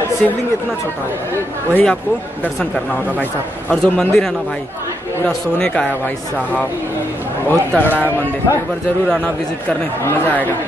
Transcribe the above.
शिवलिंग इतना छोटा होगा, वही आपको दर्शन करना होगा भाई साहब। और जो मंदिर है ना भाई, पूरा सोने का है भाई साहब, बहुत तगड़ा है मंदिर। एक बार ज़रूर आना विजिट करने, मज़ा आएगा।